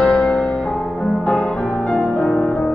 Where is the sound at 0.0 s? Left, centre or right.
Centre.